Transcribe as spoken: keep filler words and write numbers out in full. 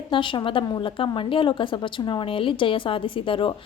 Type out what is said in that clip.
ಶ್ರಮದ ಮೂಲಕ ಮಂಡ್ಯ ಲೋಕಸಭಾ ಚುನಾವಣೆಯಲ್ಲಿ ಜಯ ಸಾಧಿಸಿದರು.